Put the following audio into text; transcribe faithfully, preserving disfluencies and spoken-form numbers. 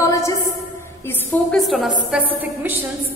Is focused on a specific missions.